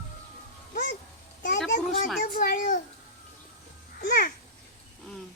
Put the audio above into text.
এটা পুরুষ মাছ।